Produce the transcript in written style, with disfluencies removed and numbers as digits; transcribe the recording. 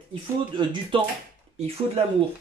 Il faut du temps, il faut de l'amour.